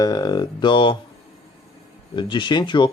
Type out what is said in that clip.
do 10.